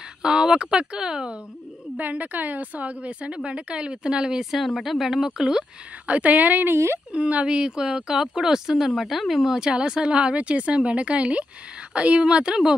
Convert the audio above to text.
ఒక పక్క బెండకాయ సాగు వేసాను, బెండకాయలు విత్తనాలు వేసాం అనమాట. బెండ మొక్కలు అవి తయారైనవి, అవి కాపు కూడా వస్తుందన్నమాట. మేము చాలాసార్లు హార్వెస్ట్ చేసాం బెండకాయలు. ఇవి మాత్రం.